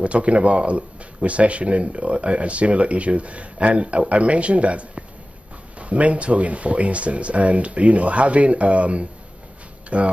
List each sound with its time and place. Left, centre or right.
0.0 s speech: right